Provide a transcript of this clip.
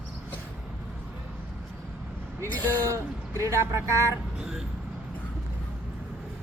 विविध क्रीडा प्रकार.